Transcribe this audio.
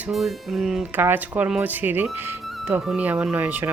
কাজকর্ম ছেড়ে তখনই আমার নয়ন।